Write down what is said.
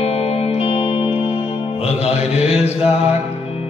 The night is dark.